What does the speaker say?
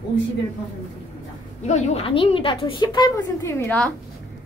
51%입니다. 이거 6 아닙니다. 저 18%입니다.